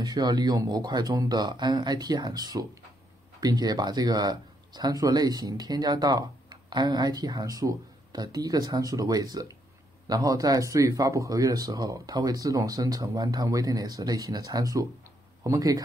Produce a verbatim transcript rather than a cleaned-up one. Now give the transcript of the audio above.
需要利用模块中的 init 函数，并且把这个参数类型添加到 init 函数的第一个参数的位置。然后在 Sui 发布合约的时候，它会自动生成 one-time witness 类型的参数。我们可以看。